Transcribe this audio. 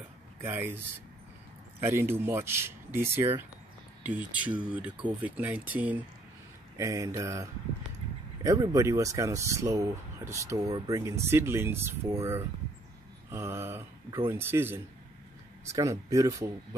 Guys, I didn't do much this year due to the COVID-19, and everybody was kind of slow at the store bringing seedlings for growing season. It's kind of beautiful.